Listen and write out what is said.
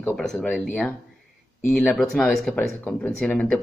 Para salvar el día. Y la próxima vez que aparezca comprensiblemente.